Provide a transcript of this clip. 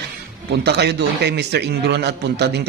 Punta kayo doon kay Mr. Ingron at punta din.